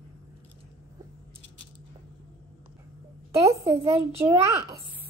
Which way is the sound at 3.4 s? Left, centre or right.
Right.